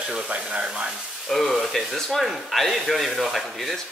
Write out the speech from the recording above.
Actually look like in our minds. Oh, okay. This one, I don't even know if I can do this.